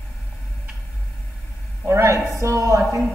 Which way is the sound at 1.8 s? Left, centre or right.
Right.